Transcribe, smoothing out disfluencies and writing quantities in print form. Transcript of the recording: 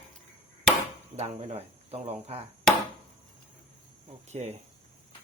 ดังไปหน่อย ต้องลองผ้า โอเค